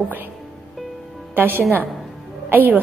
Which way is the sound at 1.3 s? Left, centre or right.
Right.